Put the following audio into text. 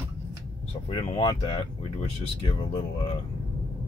So if we didn't want that, we'd just give a little.